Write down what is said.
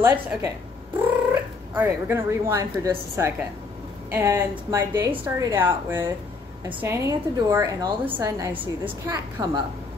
Okay. All right, we're going to rewind for just a second. And my day started out with, I'm standing at the door and all of a sudden I see this cat come up.